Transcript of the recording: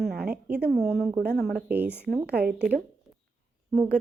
ആണ്. ഇത് മൂന്നും കൂടെ നമ്മുടെ ഫേസിലും കഴുത്തിലും.